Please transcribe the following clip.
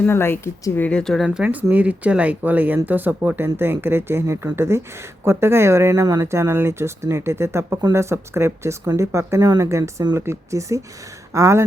చిన్న లైక్ ఇచ్చి వీడియో చూడండి ఫ్రెండ్స్. మీరు ఇచ్చే లైక్ వల్ల ఎంతో సపోర్ట్, ఎంతో ఎంకరేజ్ చేసినట్టు ఉంటుంది. కొత్తగా ఎవరైనా మన ఛానల్ని చూస్తున్నట్టయితే తప్పకుండా సబ్స్క్రైబ్ చేసుకోండి. పక్కనే ఉన్న గంట సింబల్ క్లిక్ చేసి ఆల్.